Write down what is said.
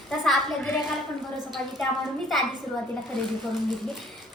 तसा आपल्या गिऱ्हाईकाला पण भरोसा पाहिजे, त्यामुळे मीच आधी सुरुवातीला खरेदी करून घेतली.